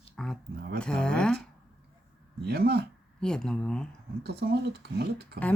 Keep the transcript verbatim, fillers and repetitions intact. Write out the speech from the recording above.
A Nawet, te? Nawet. Nie ma. Jedno było. No to to malutko, malutko.